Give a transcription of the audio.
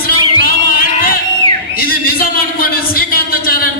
Drama ఆడితే ఇది నిజం అనుకోని శ్రీకాంతాచార్యని.